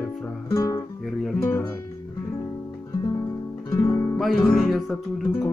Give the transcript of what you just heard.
Fra é realidade. Maioria sta tudo.